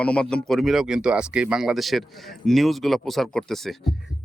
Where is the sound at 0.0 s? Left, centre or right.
Centre.